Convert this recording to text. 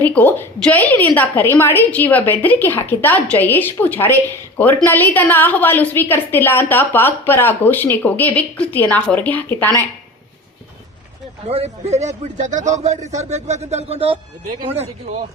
ಜೈಲಿನಿಂದ ಕರೆ ಮಾಡಿ ಜೀವ ಬೆದರಿಕೆ ಹಾಕಿದ್ದ ಜಯೇಶ್ ಪೂಜಾರಿ ಕೋರ್ಟ್ನಲ್ಲಿ ತನ್ನ ಅಹವಾಲು ಸ್ವೀಕರಿಸುತ್ತಿಲ್ಲ ಅಂತ ಪಾಕ್ ಪರ ಘೋಷಣೆ ಕೂಗಿ ವಿಕೃತಿಯನ್ನ ಹೊರಗೆ ಹಾಕಿದ್ದಾನೆ. ನೋಡಿ, ಬೇರೆ ಬಿಟ್ಟು ಜಗ್ಗಕ್ಕೆ ಹೋಗ್ಬೇಡ್ರಿ ಸರ್, ಬೇಕು ಬೇಕಂತ ಹೇಳ್ಕೊಂಡು ನೋಡಿ.